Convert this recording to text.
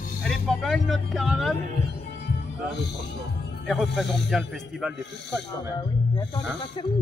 Elle est pas belle notre caravane? Elle représente bien le festival des food trucks quand même. Ah bah oui. Mais attends, elle n'est pas fermée.